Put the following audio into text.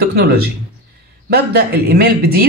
Technology. ببدأ الإيميل ب Dear.